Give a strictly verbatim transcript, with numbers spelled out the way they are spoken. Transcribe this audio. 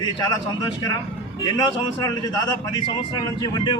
ఇది చాలా సంతోషకరం. ఎన్నో సంవత్సరాల నుంచి, దాదాపు పది సంవత్సరాల నుంచి వడ్డే.